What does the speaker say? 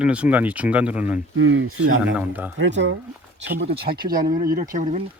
순간 이 중간으로는 순이 안 나온다. 그래서 처음부터 잘 키우지 않으면 이렇게 해버리면.